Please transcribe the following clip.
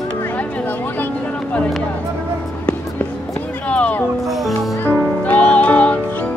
Tráeme la bola, tírala para allá. 1, 2.